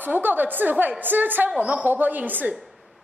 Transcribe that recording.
足够的智慧支撑我们活泼应试。